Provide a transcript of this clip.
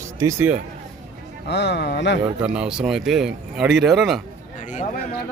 తీసి ఎవరికన్నా అవసరం అయితే అడిగిరు ఎవరన్నా?